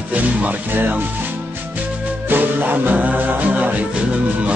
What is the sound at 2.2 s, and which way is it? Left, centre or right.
Music, right.